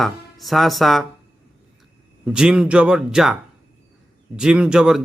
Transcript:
সা সা। জিম জবর যা, জিম জবর।